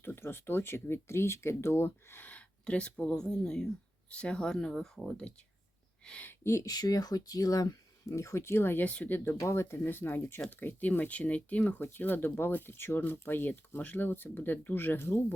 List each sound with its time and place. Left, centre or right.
0.0 s speech: left
2.3 s a sound: centre
3.2 s speech: centre
6.7 s speech: left
8.8 s speech: left
9.4 s speech: left